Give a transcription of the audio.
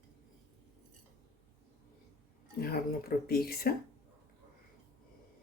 Гарно пропікся.